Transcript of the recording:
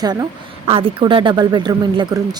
అది కూడా double bedroom ఇండ్ల గురించి.